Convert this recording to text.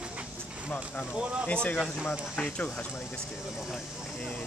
遠征が始まって今日が始まりですけれども、